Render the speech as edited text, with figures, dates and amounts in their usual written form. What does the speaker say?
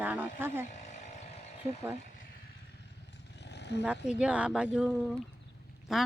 દાણો થાય સુપર. બાકી જો આ બાજુ.